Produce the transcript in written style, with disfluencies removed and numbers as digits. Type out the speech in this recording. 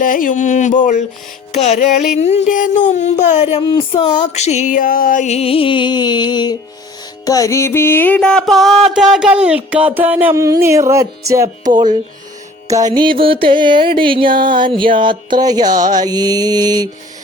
അലയുമ്പോൾ കരളിന്റെ നൊമ്പരം സാക്ഷിയായി. കരിവീണ പാതകൾ കഥനം നിറച്ചപ്പോൾ കനിവ് തേടി ഞാൻ യാത്രയായി.